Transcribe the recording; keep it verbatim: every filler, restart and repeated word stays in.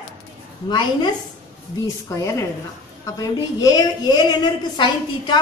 Minus B ஸ்கொயர்னு எழுதலாம். அப்போ எப்படி? ஏ ஏல என்ன இருக்கு? Sine theta.